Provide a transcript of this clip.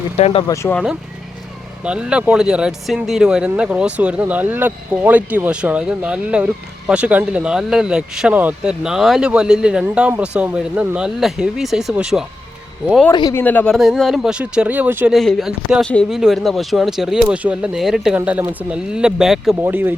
കിട്ടേണ്ട പശുവാണ്. നല്ല ക്വാളിറ്റി റെഡ് സിന്ധിയിൽ വരുന്ന ക്രോസ് വരുന്ന നല്ല ക്വാളിറ്റി പശുവാണ്. ഇത് നല്ല ഒരു പശു കണ്ടില്ല, നല്ല ലക്ഷണമൊത്ത 4 പല്ലിൽ രണ്ടാം പ്രസവം വരുന്ന നല്ല ഹെവി സൈസ് പശുവാണ്. ഓവർ ഹെവി എന്നല്ല പറഞ്ഞത്, എന്നാലും പശു ചെറിയ പശു അല്ലേ, ഹെവി അത്യാവശ്യം ഹെവിയിൽ വരുന്ന പശുവാണ്. ചെറിയ പശുവല്ല, നേരിട്ട് കണ്ടാലേ മനസ്സിൽ നല്ല ബാക്ക് ബോഡി.